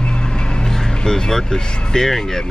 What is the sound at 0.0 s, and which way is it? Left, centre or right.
Vehicle, left.